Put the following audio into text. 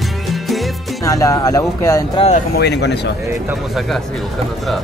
A la búsqueda de entrada, ¿cómo vienen con eso? Estamos acá, sí, buscando entrada.